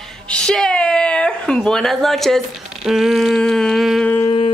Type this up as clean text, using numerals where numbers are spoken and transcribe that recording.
Share. Buenas noches.